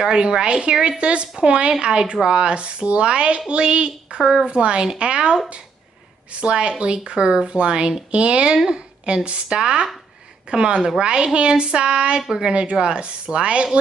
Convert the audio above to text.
Starting right here at this point, I draw a slightly curved line out, slightly curved line in, and stop. Come on the right hand side, we're going to draw a slightly